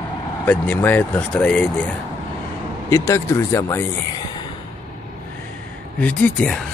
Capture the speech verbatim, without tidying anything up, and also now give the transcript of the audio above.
Поднимает настроение. Итак, друзья мои, ждите.